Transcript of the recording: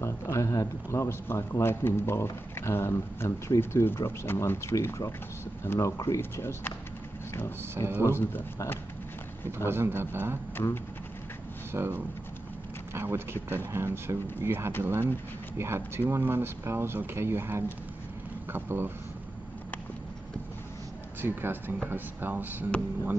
But I had Lava Spike, Lightning Bolt, and 3 2-drops and 1 3-drops and no creatures. So it wasn't that bad. It wasn't that bad. So I would keep that hand. So you had the land, you had 2 1 mana spells, okay, you had a couple of 2 casting cost spells and 1.